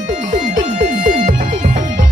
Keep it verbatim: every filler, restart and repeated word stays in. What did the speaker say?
(no speech)